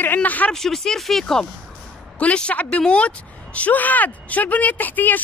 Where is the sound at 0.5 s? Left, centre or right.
Centre.